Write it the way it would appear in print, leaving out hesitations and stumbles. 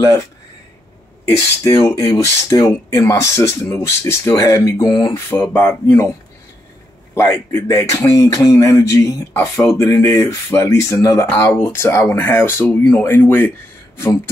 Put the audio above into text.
Left, it was still in my system. It still had me going for about, you know, like that clean, clean energy. I felt it in there for at least another hour to hour and a half. So, you know, anywhere from